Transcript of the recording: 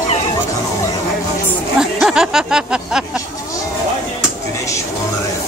Bakan onlara bakar. Güneş onlara.